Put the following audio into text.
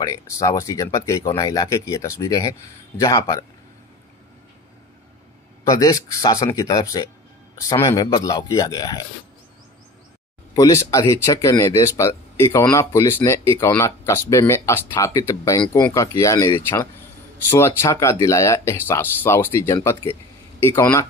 पड़े। श्रावस्ती जनपद के इकौना इलाके की ये तस्वीरें हैं, जहां पर प्रदेश शासन की तरफ से समय में बदलाव किया गया है। पुलिस अधीक्षक के निर्देश पर इकौना पुलिस ने इकौना कस्बे में स्थापित बैंकों का किया निरीक्षण, सुरक्षा का दिलाया एहसास। श्रावस्ती जनपद के इकौना।